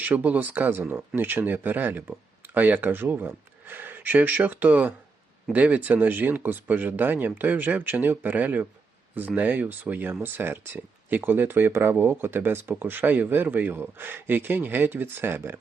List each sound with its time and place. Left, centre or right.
0.0 s speech: centre